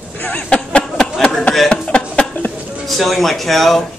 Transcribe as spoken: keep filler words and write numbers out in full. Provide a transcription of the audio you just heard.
I regret selling my cow.